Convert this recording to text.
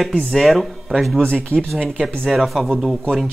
Zero para as duas equipes, o handicap 0 a favor do Corinthians.